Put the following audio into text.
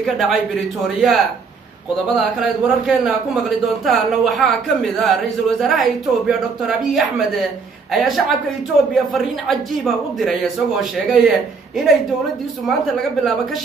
Ka dhacay Pretoria. Qodobada kaleed wararkeena ku maqli doontaana waxaa ka mid ah ra-iisul wasaaraha Etoobiya Doctor Abiy Axmed ayaa shacabka Etoobiya fariin cajiiba u diray, isagoo sheegay inay dowladdiisu maanta laga bilaabo ka.